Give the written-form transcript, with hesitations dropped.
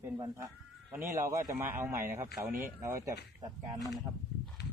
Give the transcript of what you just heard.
เป็นวันพระ วันนี้เราก็จะมาเอาใหม่นะครับ เสาร์นี้เราจะจัดการมันนะครับ